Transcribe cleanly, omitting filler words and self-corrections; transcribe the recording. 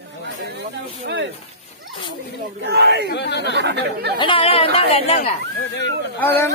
அண்ணா, இந்தாங்க.